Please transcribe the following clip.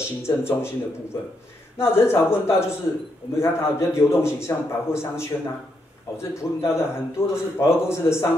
行政中心的部分。那人潮部分大就是我们看它比较流动性，像百货商圈呐，哦，这埔里大站很多都是百货公司的商。